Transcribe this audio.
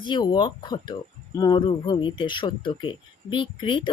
অক্ষত। মরুভূমিতে সত্যকে বিকৃত।